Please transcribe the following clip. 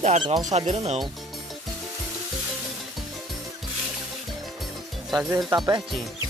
Cuidado, não é roçadeira não. Às vezes ele tá pertinho.